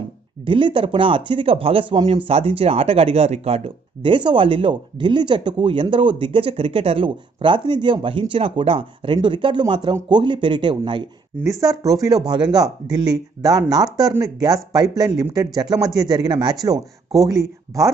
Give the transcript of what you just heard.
ఢిల్లీ తరపున అత్యధిక భాగస్వామ్యం సాధించిన ఆటగాడిగా రికార్డు. దేశవాళీల్లో ఢిల్లీ జట్టుకు ఎందరో దిగ్గజ క్రికెటర్లు ప్రాతినిధ్యం వహించినా కూడా 2 రికార్డులు మాత్రం కోహ్లీ పేరిటే ఉన్నాయి. నిస్సార్ ట్రోఫీలో భాగంగా Delhi the Northern Gas Pipeline Limited జట్ల మధ్య జరిగిన మ్యాచ్లో కోహ్లీ భారత